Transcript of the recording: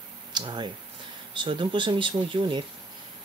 Okay. So, dun po sa mismong unit,